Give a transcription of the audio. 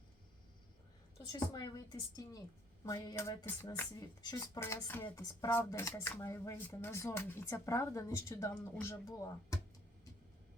Тут щось має вийти з тіні, має явитись на світ, щось прояснитись, правда якась має вийти назовні. І ця правда нещодавно уже була.